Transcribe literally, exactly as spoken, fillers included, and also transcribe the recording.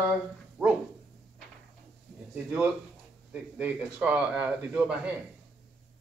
Rope. They do it. They they it's called, uh, they do it by hand.